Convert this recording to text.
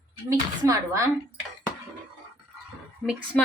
Mix ಮಾಡುವ. Mix.